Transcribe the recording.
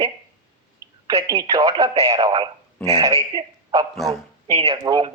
ప్రతి చోట తయారవ్వాలి. తయారైతే అప్పుడు ఈ రూమ్.